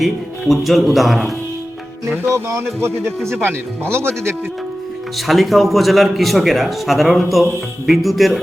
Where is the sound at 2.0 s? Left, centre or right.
Right.